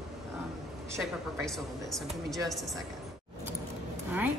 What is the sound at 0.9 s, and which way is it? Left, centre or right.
A woman's voice, centre.